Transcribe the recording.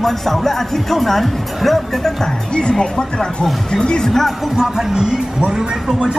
วันเสาร์และอาทิตย์เท่านั้น เริ่มกันตั้งแต่ 26 มกราคม ถึง 25 กุมภาพันธ์นี้ บริเวณโปรโมชั่น